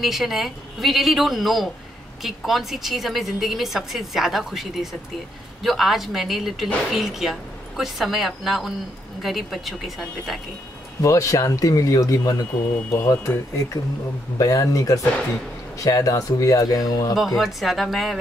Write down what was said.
है, we really don't know कि कौन सी चीज़ हमें ज़िंदगी में सबसे ज़्यादा खुशी दे सकती है, जो आज मैंने लिटरली फील किया कुछ समय अपना उन गरीब बच्चों के साथ बिता के। बहुत शांति मिली होगी मन को, बहुत एक बयान नहीं कर सकती, शायद आंसू भी आ गए हों आपके। बहुत ज़्यादा। मैं।